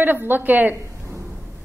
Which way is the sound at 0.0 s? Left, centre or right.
Right.